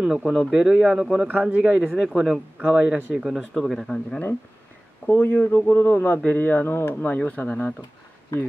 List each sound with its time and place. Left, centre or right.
0.0 s speech: centre
1.2 s a man's voice: right
3.5 s speech: centre
5.0 s a man's voice: left
7.0 s a man's voice: left